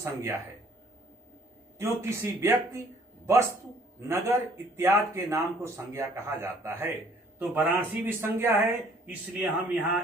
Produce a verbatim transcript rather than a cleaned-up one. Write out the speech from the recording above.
संज्ञा है, क्यों किसी व्यक्ति, वस्तु, नगर इत्यादि के नाम को संज्ञा कहा जाता है। तो वाराणसी भी संज्ञा है, इसलिए हम यहाँ।